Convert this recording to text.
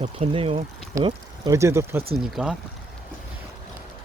덮었네요. 어? 어제 덮었으니까.